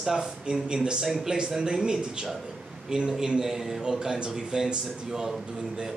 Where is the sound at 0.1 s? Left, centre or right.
Centre.